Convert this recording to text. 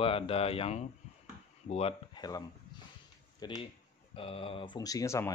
Ada yang buat helm. Jadi fungsinya sama.